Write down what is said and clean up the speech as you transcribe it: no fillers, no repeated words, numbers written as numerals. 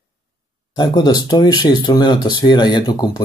Tako da što više instrumenata svira jednu kompoziciju.